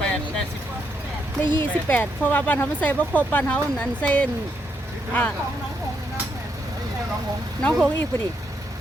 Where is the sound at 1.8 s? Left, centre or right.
Left.